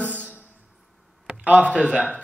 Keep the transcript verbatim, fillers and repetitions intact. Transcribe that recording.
After that.